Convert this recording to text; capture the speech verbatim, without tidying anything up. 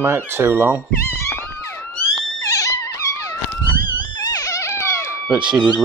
Out too long, but she did.